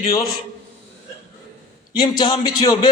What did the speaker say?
Diyor. İmtihan bitiyor.